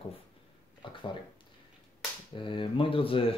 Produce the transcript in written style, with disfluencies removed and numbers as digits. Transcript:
W akwarium. Moi drodzy,